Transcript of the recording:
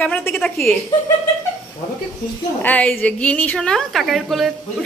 ক্যামেরার দিকে তাকিয়ে। এই যে গিনি সোনা কাকার কোলে।